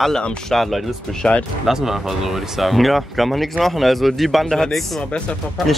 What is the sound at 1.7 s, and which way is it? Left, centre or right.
Speech, centre.